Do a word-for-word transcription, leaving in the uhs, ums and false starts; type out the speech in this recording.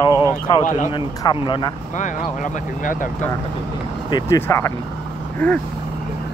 เราเข้าถึงกันค่ำแล้วนะ ไม่เอาเรามาถึงแล้วแต่ต้องติด ติดที่ฐาน